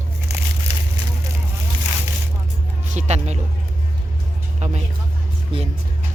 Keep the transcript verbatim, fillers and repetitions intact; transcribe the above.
คีตันไหมลูก เอาไหม เย็น